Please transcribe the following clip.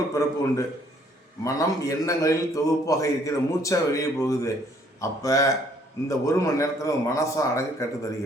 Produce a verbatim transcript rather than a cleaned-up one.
பிறப்பு உண்டு. மனம் எண்ணங்களில் தொகுப்பாக இருக்கிற மூச்சாக வெளியே போகுது. அப்போ இந்த ஒரு மணி நேரத்தில் மனசாக அடங்க கற்று தருகிறது.